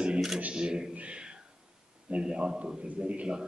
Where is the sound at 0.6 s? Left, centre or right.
Right.